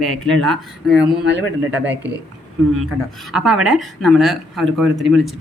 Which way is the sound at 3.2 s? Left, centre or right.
Centre.